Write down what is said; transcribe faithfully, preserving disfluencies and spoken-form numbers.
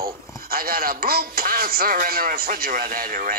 I got a Blue Panther in the refrigerator.